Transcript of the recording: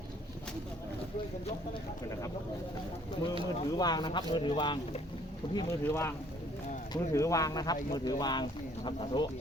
นะครับ มือถือวางนะครับ มือถือวาง คุณพี่มือถือวาง มือถือวางนะครับ มือถือวางนะครับสาธุ